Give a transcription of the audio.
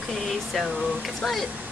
Okay, so guess what?